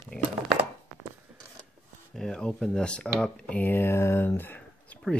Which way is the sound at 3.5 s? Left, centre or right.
Left.